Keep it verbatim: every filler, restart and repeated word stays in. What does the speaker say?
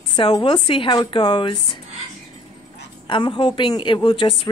So we'll see how it goes. I'm hoping it will just